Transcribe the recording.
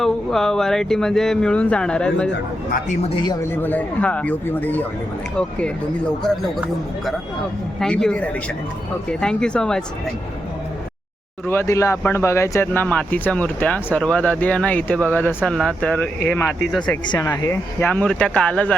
व्हरायटीमध्ये मिळून जाणार आहेत म्हणजे. मातीमध्येही अवेलेबल आहे, पीओपी मध्येही अवेलेबल आहे. तुम्ही लवकरात लवकर येऊन बुक करा. Okay, thank you. Limited edition आहे. Okay, thank you so much. Thank you. सुरुवातीला आपण बघायच्या आहेत ना मातीच्या मूर्त्या. सर्वात आधी आहे ना, इथे बघत असाल ना तर हे मातीचं सेक्शन आहे. या मूर्त्या कालच.